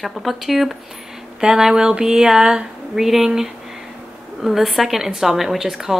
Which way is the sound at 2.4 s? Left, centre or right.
Right.